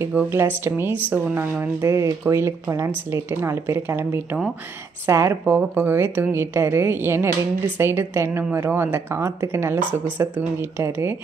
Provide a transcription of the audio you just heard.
Gokulashtami. So நாங்கள் வந்து கோயிலுக்கு போகலான்னு சொல்லிட்டு 4 பேர் கிளம்பிட்டோம். சார் போக போகவே தூங்கிட்டார். ஏன்னா 2 சைடு தென்னை மரம், அந்த காற்றுக்கு நல்லா சொகுசாக தூங்கிட்டார்.